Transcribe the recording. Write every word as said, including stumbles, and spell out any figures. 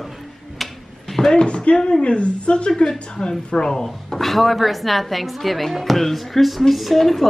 Thanksgiving is such a good time for all. However, it's not Thanksgiving. Because Christmas Santa Claus.